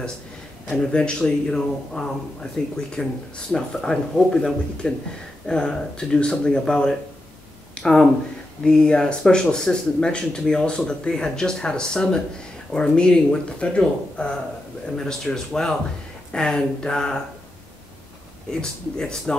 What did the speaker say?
And eventually, you know, I think we can snuff it. I'm hoping that we can to do something about it. The special assistant mentioned to me also that they had just had a summit or a meeting with the federal minister as well, and it's not.